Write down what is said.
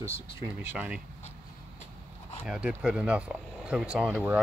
Just extremely shiny. Yeah, I did put enough coats on to where I